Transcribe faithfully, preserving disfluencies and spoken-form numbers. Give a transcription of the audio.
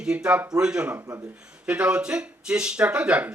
যেটা প্রয়োজন আপনাদের সেটা হচ্ছে চেষ্টাটা জারি।